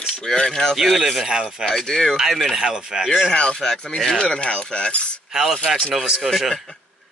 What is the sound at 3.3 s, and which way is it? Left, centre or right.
Speech, left.